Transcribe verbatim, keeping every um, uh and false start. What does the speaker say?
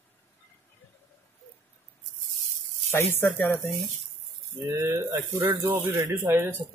Size sir क्या रहते हैं ये? ये एक्यूरेट जो अभी रेडी साइज है।